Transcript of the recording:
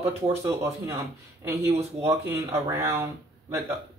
Upper torso of him, and he was walking around like